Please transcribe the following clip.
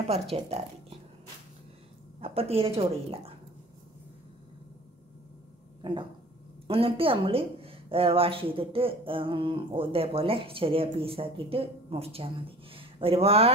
പറിച്ചെടുത്താൽ മതി. അപ്പോൾ തീരെ ചൊറിയില്ല, കണ്ടോ. എന്നിട്ട് നമ്മൾ വാഷ് ചെയ്തിട്ട് ഇതേപോലെ ചെറിയ പീസാക്കിയിട്ട് മുറിച്ചാൽ മതി. ഒരുപാട്.